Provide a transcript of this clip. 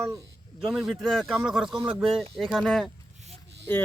জমির ভিতরে কামলা খরচ কম লাগবে এখানে।